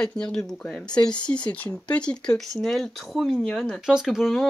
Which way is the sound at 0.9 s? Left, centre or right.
Left.